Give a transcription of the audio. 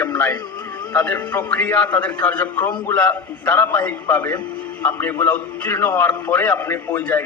নাই। তাদের প্রক্রিয়া, তাদের কার্যক্রমগুলা ধারাবাহিকভাবে আপনি এগুলা উত্তীর্ণ হওয়ার পরে আপনি ওই জায়গায়।